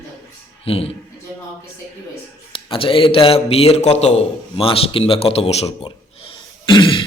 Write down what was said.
করছি। হুম। এই জন্য ওকে স্যাক্রিফাইস করছি। আচ্ছা, এটা বিয়ের কত মাস কিংবা কত বছর পর?